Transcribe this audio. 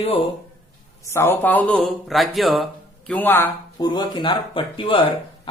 Sao पावलो राज्य किंवा पूर्व किनारपट्टीवर.